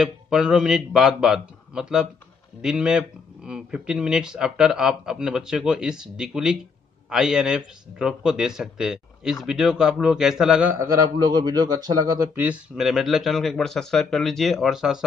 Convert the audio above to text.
15 minute बाद मतलब दिन में 15 मिनट्स आफ्टर आप अपने बच्चे को इस डिकुलिक INF drop को दे सकते हैं। इस वीडियो को आप लोगों को कैसा लगा? अगर आप लोगों को वीडियो को अच्छा लगा तो प्लीज़ मेरे मेडलाइफ चैनल को एक बार सब्सक्राइब कर लीजिए और साथ।